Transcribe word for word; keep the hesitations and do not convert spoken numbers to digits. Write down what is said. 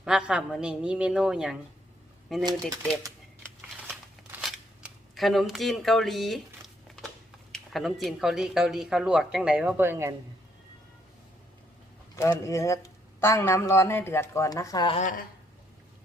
มาค่ะมื้อนี้มีเมนูหยัง เมนูเด็ดๆ ขนมจีนเกาหลี ขนมจีนเกาหลีเกาหลีเขาลวกจังไดมาเบิ่งกัน ก่อนอื่นก็ตั้งน้ำร้อนให้เดือดก่อนนะคะ